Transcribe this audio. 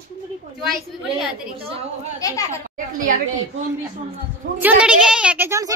Choice भी बढ़िया है तेरी तो। देख लिया बेटी। चुंदड़ी के है कि जोन सी।